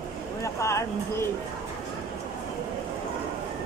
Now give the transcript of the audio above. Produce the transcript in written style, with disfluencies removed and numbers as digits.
Wala ka RJ.